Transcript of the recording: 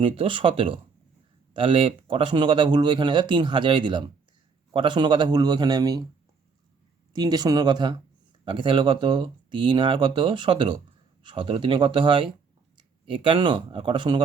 গুণিত 17। তাহলে কটা শূন্য কথা ভুলবো এখানে? 3000ই দিলাম। কটা শূন্য কথা ভুলবো এখানে আমি? তিনটে শূন্যর কথা। বাকি থাকলো কত? 3 আর কত? 17। 17 তিনে কত হয়? 51। আর কটা শূন্য?